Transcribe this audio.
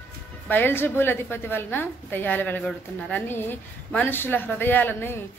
బయల్జెబూలు అధిపతి వలన దయ్యాలు వెలగొడుతున్నారు అని మనుషుల హృదయాలని